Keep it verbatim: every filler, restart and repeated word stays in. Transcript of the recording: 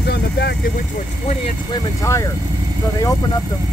On the back, they went to a twenty inch rim and tire. So they open up the